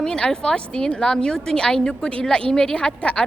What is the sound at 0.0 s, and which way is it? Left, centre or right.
A woman's voice, centre.